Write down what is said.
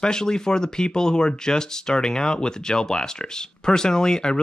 Especially for the people who are just starting out with gel blasters. Personally, I really